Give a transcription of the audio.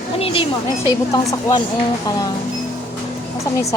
Ano hindi mo? Ay siya ibutang sa kuan oh kanang asa may sa.